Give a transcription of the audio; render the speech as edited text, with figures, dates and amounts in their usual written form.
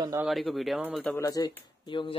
अगाडिको भिडियोमा मैले तपाईँलाई चाहिँ योङजाङ।